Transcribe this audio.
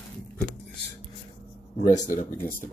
Put this, rest it up against the